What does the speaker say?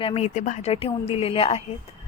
मी इथे भाज्या ठेवून दिलेल्या आहेत.